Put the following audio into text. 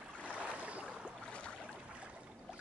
(no speech)